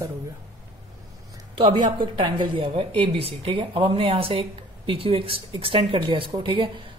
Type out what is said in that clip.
हो गया। तो अभी आपको एक ट्रायंगल दिया हुआ है ABC, ठीक है। अब हमने यहाँ से एक PQ extend कर लिया इसको, ठीक है।